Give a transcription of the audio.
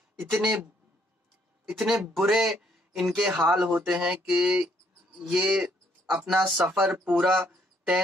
इतने इतने बुरे इनके हाल होते हैं कि ये अपना सफ़र पूरा तय।